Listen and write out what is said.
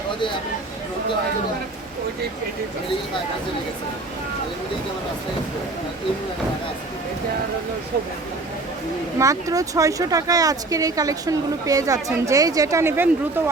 মাত্র 600 টাকায় আজকের এই কালেকশনগুলো পেয়ে যাচ্ছেন। যেই যেটা নেবেন দ্রুত।